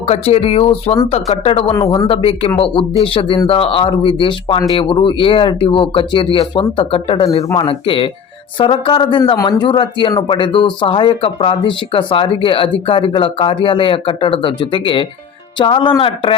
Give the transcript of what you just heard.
ಕಚೇರಿಯು ಸ್ವಂತ ಕಟ್ಟಡವನ್ನು ಹೊಂದಬೇಕೆಂಬ ಉದ್ದೇಶದಿಂದ ಆರ್.ವಿ. ದೇಶಪಾಂಡೆಯವರು ಎಆರ್ಟಿಒ ಕಚೇರಿಯ ಸ್ವಂತ ಕಟ್ಟಡ ನಿರ್ಮಾಣಕ್ಕೆ ಸರ್ಕಾರದಿಂದ ಮಂಜೂರಾತಿಯನ್ನು ಪಡೆದು, ಸಹಾಯಕ ಪ್ರಾದೇಶಿಕ ಸಾರಿಗೆ ಅಧಿಕಾರಿಗಳ ಕಾರ್ಯಾಲಯ ಕಟ್ಟಡದ ಜೊತೆಗೆ ಚಾಲನಾ.